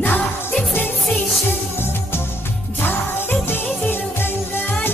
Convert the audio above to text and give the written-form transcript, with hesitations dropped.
நாட்டின் சென்சேஷன். ஜாடை பேசிடும்.